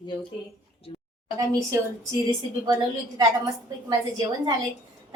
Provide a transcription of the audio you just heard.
जेवते. बघा, मी शेवची रेसिपी बनवली होती, तर आता मस्तपैकी माझं जेवण झालंय.